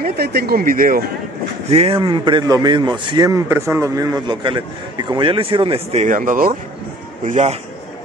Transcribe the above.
Neta, ahí tengo un video. Siempre es lo mismo, siempre son los mismos locales. Y como ya lo hicieron andador, pues ya.